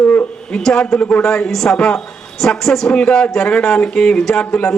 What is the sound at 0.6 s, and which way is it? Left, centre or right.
A woman's voice, centre.